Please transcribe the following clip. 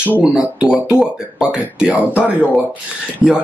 Suunnattua tuotepakettia on tarjolla. Ja